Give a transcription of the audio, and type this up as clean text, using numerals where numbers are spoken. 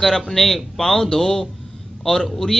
अपने पांव धो और।